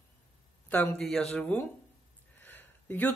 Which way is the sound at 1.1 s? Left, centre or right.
Centre.